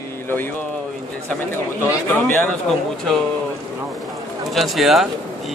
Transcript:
Y lo vivo intensamente como todos los colombianos, con mucha ansiedad.